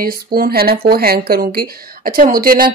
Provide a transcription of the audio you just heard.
Spoon है ना वो हैंग करूंगी। अच्छा, मुझे ना